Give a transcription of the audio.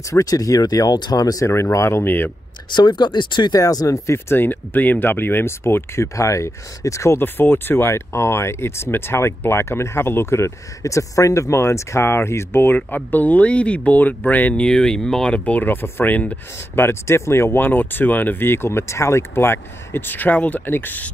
It's Richard here at the Oldtimer Centre in Rydalmere. So we've got this 2015 BMW M Sport Coupe. It's called the 428i. It's metallic black. I mean, have a look at it. It's a friend of mine's car. He's bought it. I believe he bought it brand new. He might have bought it off a friend, but it's definitely a one or two owner vehicle, metallic black. It's travelled an